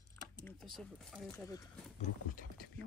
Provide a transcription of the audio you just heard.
私はあれ食べた。ブロッコリー食べてみよう。